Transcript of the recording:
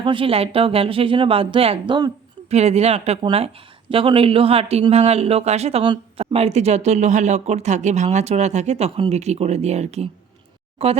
এখন সেই লাইটটাও গেল, সেই জন্য বাধ্য একদম ফেলে দিলাম একটা কোনায়। যখন ওই লোহা টিন ভাঙার লোক আসে তখন বাড়িতে যত লোহা লক্কর থাকে, ভাঙাচোরা থাকে, তখন বিক্রি করে দিই আর কি। কথা।